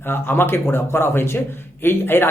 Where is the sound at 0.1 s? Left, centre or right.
Left.